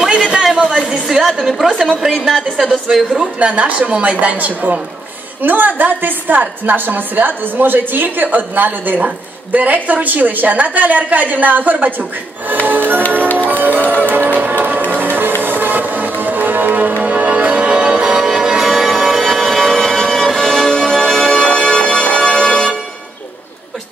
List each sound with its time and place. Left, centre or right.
0.0 s a sound: centre
1.0 s a woman's voice: centre
2.9 s a woman's voice: centre
3.3 s a woman's voice: right
13.5 s music: right
18.0 s change ringing: centre
18.7 s music: centre
21.6 s organ: centre